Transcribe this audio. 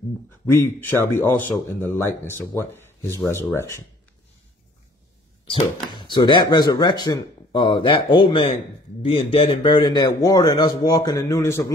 We shall be also in the likeness of what? His resurrection. So that resurrection, that old man being dead and buried in that water and us walking in newness of